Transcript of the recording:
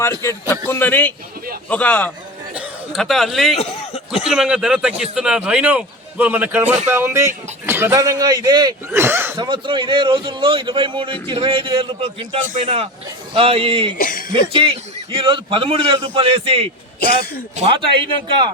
Market తక్కువందని ఒక కథ అల్లి కృత్రిమంగా ధర తగ్గిస్తున్న వైనం ఇవాళ మనకు కనబడతా ఉంది. ప్రధానంగా ఇదే సంవత్సరం ఇదే రోజుల్లో 23 నుంచి 25 వేల రూపాయల క్వింటాల్ పైన ఈ మిర్చి ఈ రోజు 13,000 రూపాయలు వేసి పాత అయినాక.